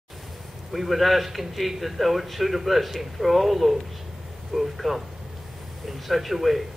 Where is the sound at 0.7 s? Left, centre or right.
Centre.